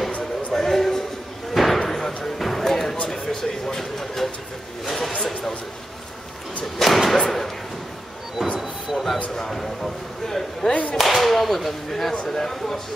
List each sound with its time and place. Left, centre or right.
0.5 s music: centre
1.5 s slam: centre
1.8 s basketball bounce: centre
3.1 s a sound: centre
6.6 s slam: centre
8.4 s a sound: centre
8.9 s basketball bounce: centre
9.5 s a man's voice: centre
10.7 s speech: left
11.0 s a man's voice: centre